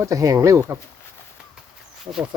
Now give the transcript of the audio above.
ก็จะแห้งเร็วครับ เราต้อง